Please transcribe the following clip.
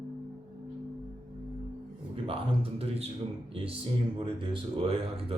우리 많은 분들이 지금 이 singing bowl에 대해서 의아해하기도.